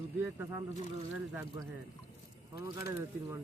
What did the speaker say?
দুই একটা চান্দা সুন্দর যাইলে যাক হেন সময় কাটে 3 ঘন্টা।